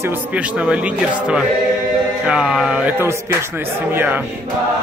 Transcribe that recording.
Успешного лидерства, это успешная семья.